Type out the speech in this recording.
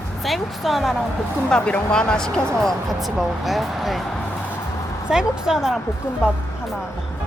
쌀국수 하나랑 볶음밥 이런 거 하나 시켜서 같이 먹을까요? 네. 쌀국수 하나랑 볶음밥 하나.